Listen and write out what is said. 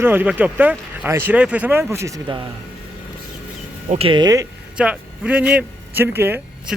어디밖에 없다? RC라이프에서만 볼 수 있습니다. 오케이. 자, 우리 님 재밌게.